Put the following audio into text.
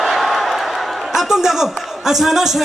अब तुम देखो, अचानक।